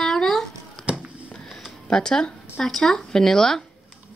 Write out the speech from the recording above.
Powder. Butter. Butter. Vanilla.